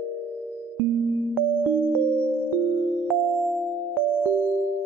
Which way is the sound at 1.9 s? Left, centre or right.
Right.